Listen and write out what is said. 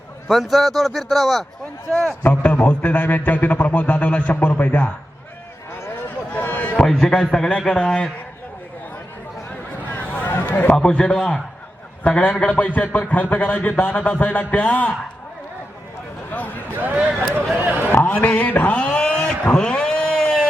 पंच थोडं फिरत राहा. डॉक्टर भोसले साहेब यांच्या वतीनं प्रमोद जाधवला 100 रुपये द्या. पैसे काय सगळ्याकडे आहेत बापू शेडवा, सगळ्यांकडे पैसे आहेत, पण खर्च करायची दानत असायला लागत्या. आणि ढाक हो.